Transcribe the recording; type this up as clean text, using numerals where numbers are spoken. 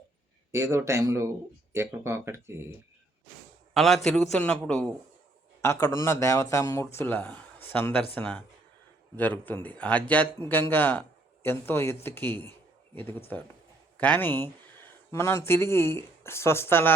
ఏదో టైంలో ఎక్కడికో అక్కడికి అలా తిరుగుతున్నప్పుడు అక్కడున్న దేవతామూర్తుల సందర్శన జరుగుతుంది. ఆధ్యాత్మికంగా ఎంతో ఎత్తుకి ఎదుగుతాడు. కానీ మనం తిరిగి స్వస్థల.